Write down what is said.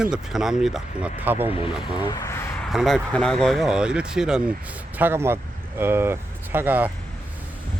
더 편합니다. 타보면은 상당히 편하고요. 17은 차가.